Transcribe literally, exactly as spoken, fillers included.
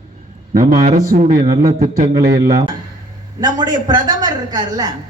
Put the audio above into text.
நம்ம அரசுடைய நல்ல திட்டங்களை எல்லாம் நம்முடைய பிரதமர் இருக்கார்ல.